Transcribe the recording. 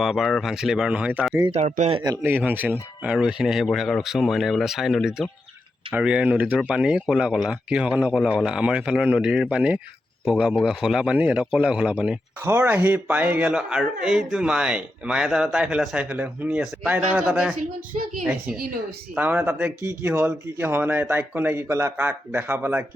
যোৱাবাৰ ভাঙছিল, এইবাৰ নহয়। তাৰ পৰা ইয়ালৈকে ভাঙছিল। আৰু এইখিনি আহি বঢ়িয়াকৈ ৰখছোঁ। মইনাই বোলে চাই নদীটো। আৰু ইয়াৰ নদীটোৰ পানী ক'লা ক'লা। কিহৰ কাৰণে ক'লা ক'লা? আমাৰ সেইফালৰ নদীৰ পানী বগা বগা ঘোলা পানী, এটা ক'লা ঘোলা পানী। ঘৰ আহি পাই গ'লো। আৰু এইটো মায়ে তাই ফালে চাই পেলাই শুনি আছে। তাই তাৰমানে তাতে কি কি হ'ল, কি কি হোৱা নাই, তাইক কোনে কি ক'লা, কাক দেখা পালা।